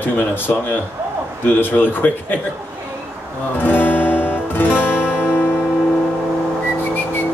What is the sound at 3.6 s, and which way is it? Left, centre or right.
Music, left.